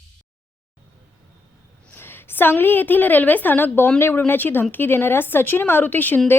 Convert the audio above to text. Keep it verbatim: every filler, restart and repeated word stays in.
सांगली येथील रेल्वे स्थानक बॉम्बने उडवण्याची धमकी देणाऱ्या सचिन मारुती शिंदे.